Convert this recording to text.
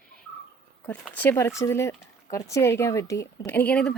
കുറച്ച് പറിച്ചതിൽ കുറച്ച് കഴിക്കാൻ പറ്റി. എനിക്കാണിത്.